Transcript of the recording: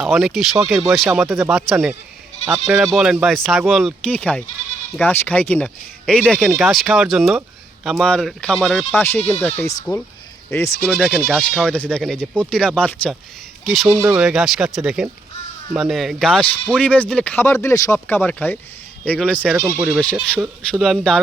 অনেকেই শখের বয়সে আমাদের যে বাচ্চা নেই, আপনারা বলেন ভাই ছাগল কি খায়, ঘাস খায় কি না? এই দেখেন ঘাস খাওয়ার জন্য আমার খামারের পাশেই কিন্তু একটা স্কুল, এই স্কুলে দেখেন ঘাস খাওয়াইতেছে। দেখেন এই যে প্রতিটা বাচ্চা কি সুন্দরভাবে ঘাস খাচ্ছে দেখেন। মানে ঘাস পরিবেশ দিলে, খাবার দিলে সব খাবার খায়। এগুলো হচ্ছে এরকম পরিবেশে। শুধু আমি।